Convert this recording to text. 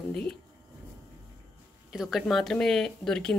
ఉంది. ఇది ఒక్కటి మాత్రమే దొరికింది.